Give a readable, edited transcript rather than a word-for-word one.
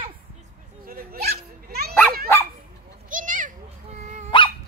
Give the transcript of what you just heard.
Yes! Kina!